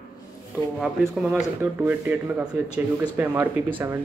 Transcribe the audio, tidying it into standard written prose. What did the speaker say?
तो आप भी इसको मंगा सकते हो, 288 में काफ़ी अच्छी है, क्योंकि इस पर MRP भी 7।